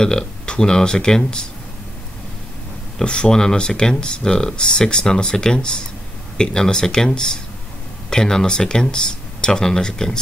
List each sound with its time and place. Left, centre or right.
0.0 s speech: centre
3.0 s speech: centre